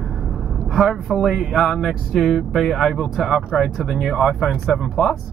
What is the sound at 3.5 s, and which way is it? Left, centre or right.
Speech, centre.